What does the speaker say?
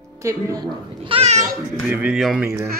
Get me out the video. Okay. Be a video on me then.